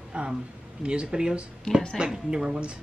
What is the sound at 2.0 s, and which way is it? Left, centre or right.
Speech, centre.